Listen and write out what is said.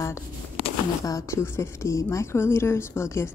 And about 250 microliters will give